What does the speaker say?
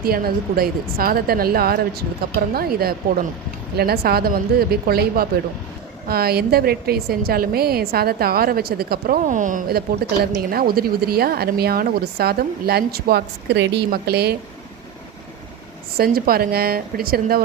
ஹெல்த்தியானது கூட இது. சாதத்தை நல்லா ஆற வச்சதுக்கப்புறம் தான் இதை போடணும். இல்லைன்னா சாதம் வந்து அப்படியே குழைவாக போயிடும். எந்த வெரைட்டி செஞ்சாலுமே சாதத்தை ஆற வச்சதுக்கப்புறம் இதை போட்டு கிளறினீங்கன்னா உதிரி உதிரியாக அருமையான ஒரு சாதம் லஞ்ச் பாக்ஸ்க்கு ரெடி. மக்களே, செஞ்சு பாருங்கள். பிடிச்சிருந்தா.